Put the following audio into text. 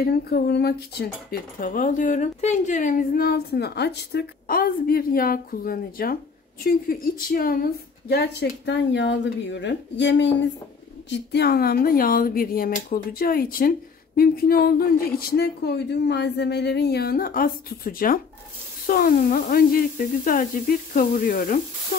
Kavurmak için bir tava alıyorum. Tenceremizin altını açtık. Az bir yağ kullanacağım. Çünkü iç yağımız gerçekten yağlı bir ürün. Yemeğimiz ciddi anlamda yağlı bir yemek olacağı için mümkün olduğunca içine koyduğum malzemelerin yağını az tutacağım. Soğanımı öncelikle güzelce bir kavuruyorum.